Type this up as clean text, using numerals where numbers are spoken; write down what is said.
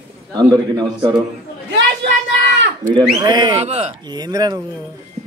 అందరికీ నమస్కారం. మీడియా ఏంద్రా నువ్వు?